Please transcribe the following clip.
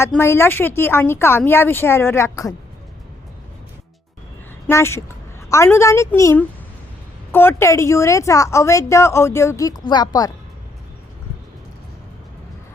महिला शेती आणि काम या विषयावर व्याख्यान. नाशिक. अनुदानित नीम कोटेड युरियाचा अवैध औद्योगिक वापर.